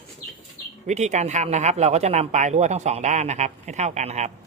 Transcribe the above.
วิธีการทำนะครับ เราก็จะนำปลายลวดทั้งสองด้านนะครับ ให้เท่ากันนะครับ